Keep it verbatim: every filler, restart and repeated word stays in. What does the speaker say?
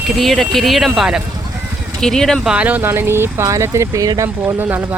കിരീട കിരീടം പാലം, കിരീടം പാലം എന്നാണ് ഇനി ഈ പാലത്തിന് പേരിടാൻ പോകുന്നതെന്നാണ്.